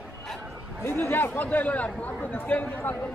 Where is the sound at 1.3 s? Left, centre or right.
Left.